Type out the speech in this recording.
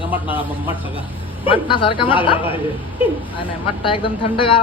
मटणासारखा मट्टा नाही, नाही, मट्टा एकदम थंडगार.